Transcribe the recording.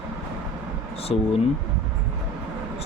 0